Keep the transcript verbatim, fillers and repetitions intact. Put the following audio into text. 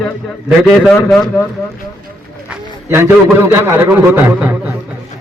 Dhage sir यांच्या उपस्थितीत हा कार्यक्रम होत आहे.